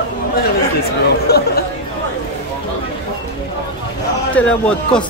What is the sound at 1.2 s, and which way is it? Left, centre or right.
Speech, left.